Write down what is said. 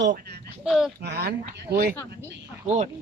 เออ อาหารคุย พูด